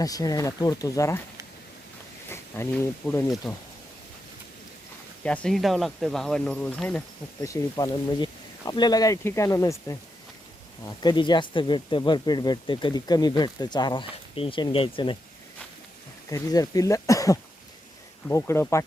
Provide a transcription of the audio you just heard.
शेळ्याला तोडतो जरा आणि पुढं नेतो. ते असं हिंडावं लागतं भावांना रोज आहे ना. फक्त शेळी पालन म्हणजे आपल्याला काही ठिकाणं नसतं. कधी जास्त भेटतं, भरपेट भेटतं, कधी कमी भेटतं चारा. टेन्शन घ्यायचं नाही. कधी जर पिल्लं बोकडं पाट.